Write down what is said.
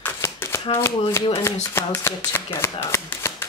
How will you and your spouse get together?